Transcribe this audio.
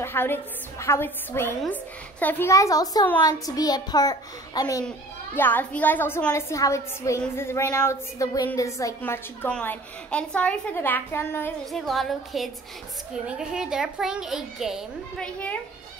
How it swings. So if you guys also want to be a part, I mean, yeah, if you guys also want to see how it swings, right now the wind is like much gone. And sorry for the background noise, there's a lot of kids screaming right here. They're playing a game right here.